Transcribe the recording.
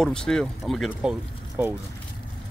Hold them still. I'm gonna get a pose.